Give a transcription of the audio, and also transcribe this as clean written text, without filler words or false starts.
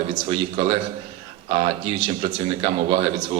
Від своїх колег, а діючим працівникам увага від свого.